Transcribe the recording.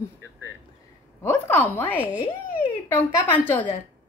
କେତେ? ବହୁତ କମ, ଏଇ ଟଙ୍କା 5000।